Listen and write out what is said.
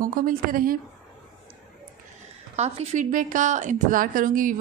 को मिलते रहें। आपकी फ़ीडबैक का इंतज़ार करूँगी।